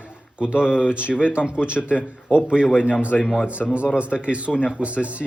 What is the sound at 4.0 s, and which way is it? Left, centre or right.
Speech, right.